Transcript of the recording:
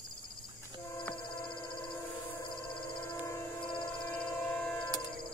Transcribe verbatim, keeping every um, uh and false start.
(no speech)